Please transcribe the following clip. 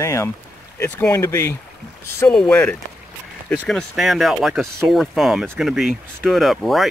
Dam, it's going to be silhouetted. It's going to stand out like a sore thumb. It's going to be stood up right